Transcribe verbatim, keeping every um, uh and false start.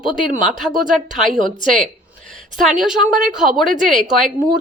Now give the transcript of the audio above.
দম্পতির মাথা গোঁজার ঠাঁই হচ্ছে। স্থানীয় সংবাদের খবরের জেরে কয়েক মুহূর্ত।